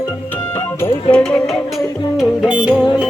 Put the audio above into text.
ಮೈಗಳೆಲ್ಲ ಮೈಗೂಡಿ.